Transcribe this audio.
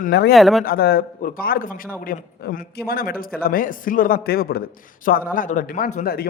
நிறைய எலமெண்ட், அதை ஒரு காருக்கு ஃபங்க்ஷன் ஆகக்கூடிய முக்கியமான மெட்டல்ஸ்க்கு எல்லாமே சில்வர் தான் தேவைப்படுது. ஸோ அதனால் அதோட டிமாண்ட்ஸ் வந்து அதிகம்.